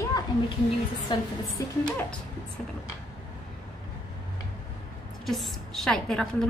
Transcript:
And we can use this one for the second bit. Let's have a look. So just shake that up a little.